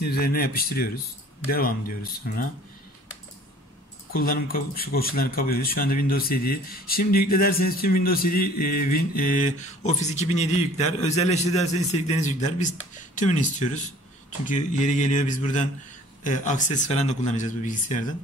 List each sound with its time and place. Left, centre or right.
0.0 s speech: left
4.1 s speech: left